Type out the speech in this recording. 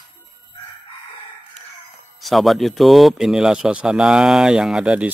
Sahabat YouTube, inilah suasana yang ada di